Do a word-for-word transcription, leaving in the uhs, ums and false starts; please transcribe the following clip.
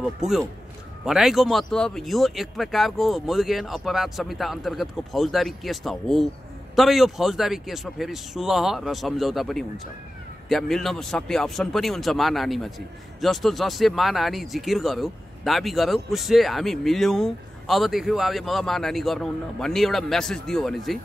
पुग्यो। भनाइको मतलब यो एक प्रकारको मुरुगेन अपराध संहिता अन्तर्गतको फौजदारी केस त हो, तर यो फौजदारी केसमा फेरि सुलह र सम्झौता पनि हुन्छ, त्यहाँ मिल्न सक्ने अप्सन पनि हुन्छ मानहानिमा चाहिँ। जस्तो जसले मानहानि जिकिर गर्यो, दाबी गर्यो, उसले हामी मिल्यौँ, अबदेखि उहाँले मलाई मानहानि गर्नुहुन्न भन्ने एउटा मेसेज दियो भने चाहिँ।